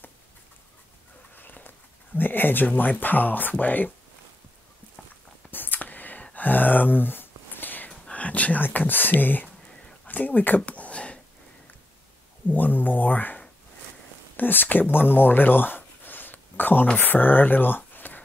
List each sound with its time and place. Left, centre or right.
1.3 s bird: left
2.1 s speech: left
5.5 s a sound: left
6.3 s whispering: left
8.1 s speech: left
10.0 s a sound: left
12.5 s speech: left